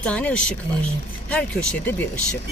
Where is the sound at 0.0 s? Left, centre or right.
Centre.